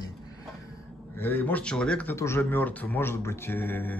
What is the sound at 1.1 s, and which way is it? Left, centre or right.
Speech, centre.